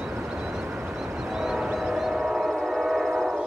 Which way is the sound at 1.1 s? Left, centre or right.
Centre.